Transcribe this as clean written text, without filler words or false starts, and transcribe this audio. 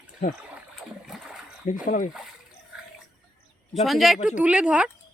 দেখিস পালাবে। সঞ্জয় একটু তুলে ধর।